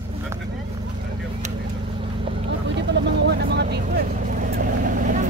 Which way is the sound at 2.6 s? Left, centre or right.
Right.